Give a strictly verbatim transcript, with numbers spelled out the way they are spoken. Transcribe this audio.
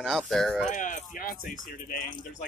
Out there, but My uh, fiance's here today, and there's like.